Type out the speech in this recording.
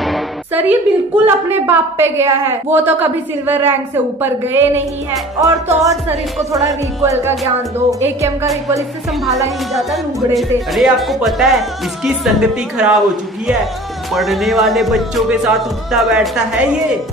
Sir ये बिल्कुल अपने बाप पे गया है, वो तो कभी सिल्वर रैंक से ऊपर गए नहीं है। और तो और सर इसको थोड़ा रिकॉइल का ज्ञान दो, AKM का रिकॉइल इससे संभाला नहीं जाता नुबड़े से। अरे आपको पता है इसकी संगति खराब हो चुकी है, पढ़ने वाले बच्चों के साथ उठता बैठता है ये।